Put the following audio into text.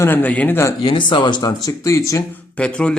Dönemde yeni savaştan çıktığı için petrolle